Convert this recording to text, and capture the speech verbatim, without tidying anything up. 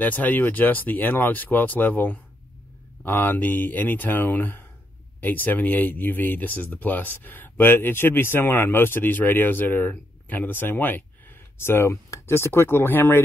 That's how you adjust the analog squelch level on the Anytone eight seventy-eight U V. This is the plus, but it should be similar on most of these radios that are kind of the same way. So just a quick little ham radio.